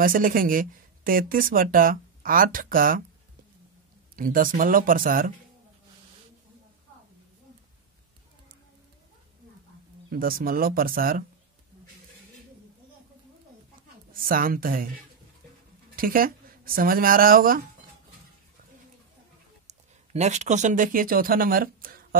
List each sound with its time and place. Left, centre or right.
0.0 s speech: right
4.2 s speech: right
10.0 s speech: right
14.1 s speech: right
16.0 s speech: right
19.7 s speech: right